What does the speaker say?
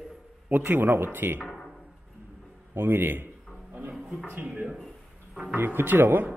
5T구나, 5T. 5mm. 아니요, 9T인데요. 이게 9T라고?